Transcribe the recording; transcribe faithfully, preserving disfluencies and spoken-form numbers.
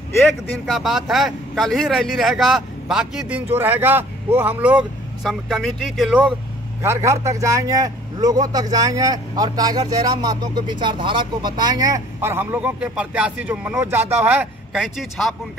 एक दिन का बात है, कल ही रैली रहेगा, बाकी दिन जो रहेगा वो हम लोग कमेटी के लोग घर घर तक जाएंगे, लोगों तक जाएंगे और टाइगर जयराम महतो के विचारधारा को बताएंगे। और हम लोगों के प्रत्याशी जो मनोज यादव है, कैंची छाप उनका।